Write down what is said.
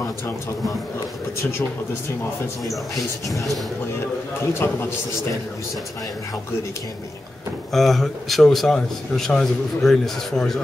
Time talking about the potential of this team offensively and the pace that you guys want to play at. Can you talk about just the standard you set tonight and how good it can be? Show signs of greatness as far as.